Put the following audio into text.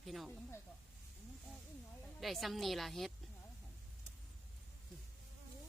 พี่น้อง ได้ซ้ำนี่ล่ะเฮ็ด